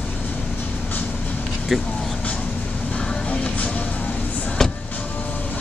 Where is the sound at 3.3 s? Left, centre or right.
Left.